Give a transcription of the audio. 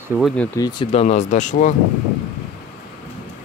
Сегодня, вот видите, до нас дошло.